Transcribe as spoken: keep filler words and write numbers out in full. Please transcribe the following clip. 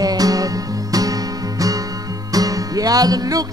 Yes, it looks.